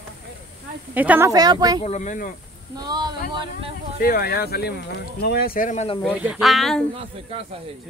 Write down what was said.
Está más feo, pues. Por lo menos. No, mejor, mejor. Sí, va, ya salimos, mejor. No voy a hacer, hermano, mejor. Es que aquí hay un montonazo de casas.